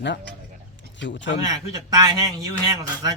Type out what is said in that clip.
เนาะ สู้ชน เอาง่ายๆ คือจะตายแฮงหิวแฮงว่าซั่นซะ